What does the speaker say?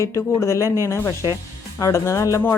Rate കൂടുതൽ തന്നെയാണ്. പക്ഷേ അവിടെ നിന്ന് നല്ല